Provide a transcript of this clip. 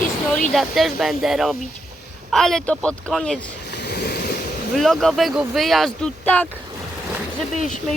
Snorida też będę robić, ale to pod koniec vlogowego wyjazdu, tak żebyśmy